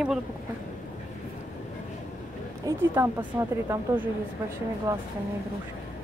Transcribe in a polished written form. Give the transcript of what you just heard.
Не буду покупать. Иди там посмотри, там тоже есть с большими глазками игрушки.